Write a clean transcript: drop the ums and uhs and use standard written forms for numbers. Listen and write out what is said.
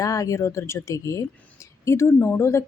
ಆಗಿರೋದ್ರ ಜೊತೆಗೆ ಇದು ನೋಡೋದಕ್ಕೆ.